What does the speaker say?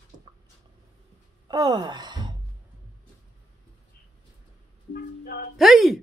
Oh. Hey!